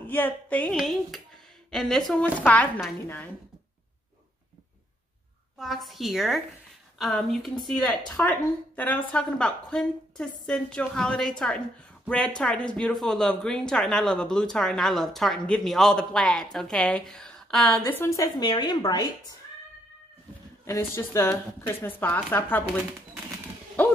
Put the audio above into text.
You think? And this one was $5.99. Box here. You can see that tartan that I was talking about, quintessential holiday tartan. Red tartan is beautiful. I love green tartan. I love a blue tartan. I love tartan. Give me all the plaids, okay? This one says Merry and Bright. And it's just a Christmas box. I probably, oh,